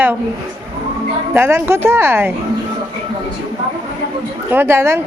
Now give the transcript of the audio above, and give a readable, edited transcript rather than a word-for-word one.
দাদান কোথায়? তোমার দাদান?